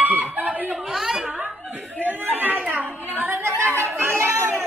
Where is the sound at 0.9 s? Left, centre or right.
Centre.